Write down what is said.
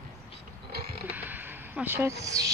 Așa.